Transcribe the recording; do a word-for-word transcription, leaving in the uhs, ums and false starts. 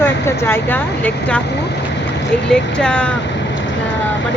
একটা জায়গা লেক টাহু। এই লেকটা মানে।